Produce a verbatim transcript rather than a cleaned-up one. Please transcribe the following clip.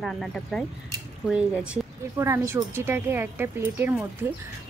রান্নাটা প্রায় হয়ে গেছে। এরপর আমি সবজিটাকে একটা প্লেটের মধ্যে